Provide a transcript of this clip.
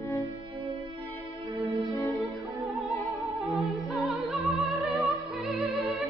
Tu consolare a te.